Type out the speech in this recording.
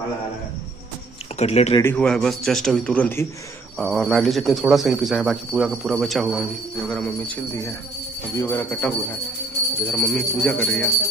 Cutlet ready हुआ है बस जस्ट अभी तुरंत ही, और नारियल चटनी थोड़ा सा ही पिसा है, बाकी पूरा का पूरा बचा हुआ है अभी। वगैरह मम्मी छील दी है, अभी वगैरह कटा हुआ है। इधर मम्मी पूजा कर रही है।